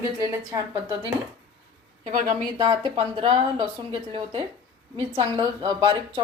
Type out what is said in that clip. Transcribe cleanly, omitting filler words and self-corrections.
घेतलेले छान पद्धतीने. हे बघा, मी 10 ते 15 लसूण घेतले होते. मी चांगलं बारीक चॉप.